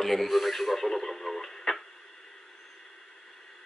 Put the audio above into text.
Ding. De nächste Tag Sonnenbrand haben.